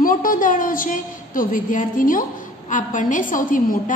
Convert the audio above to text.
મોટો દડો છે. તો વિદ્યાર્થીનીઓ, આપણને સૌથી મોટા